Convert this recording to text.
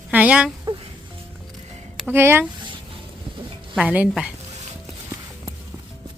หายยัง โอเคยัง ไปเล่นไป